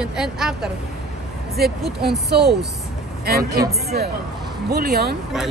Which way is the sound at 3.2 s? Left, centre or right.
Right.